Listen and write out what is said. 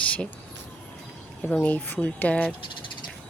এবং এই ফুলটার।